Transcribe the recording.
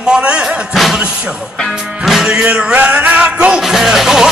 Morning, time for the show. Ready to get ready now, go, cat, go.